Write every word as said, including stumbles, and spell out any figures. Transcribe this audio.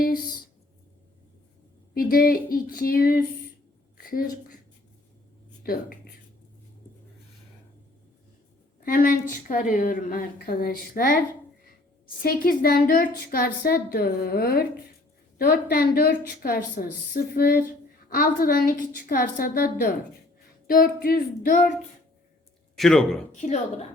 Bir de iki yüz kırk dört. Hemen çıkarıyorum arkadaşlar. sekizden dört çıkarsa dört. dörtten dört çıkarsa sıfır. altıdan iki çıkarsa da dört. dört yüz dört Kilogram. Kilogram.